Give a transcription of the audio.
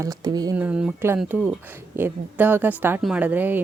ಮಲಗ್ತೀವಿ. ಇನ್ನು ನನ್ನ ಮಕ್ಕಳಂತೂ ಎದ್ದಾಗ ಸ್ಟಾರ್ಟ್ ಮಾಡಿದ್ರೆ.